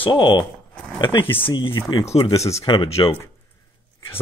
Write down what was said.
I think he included this as kind of a joke. Because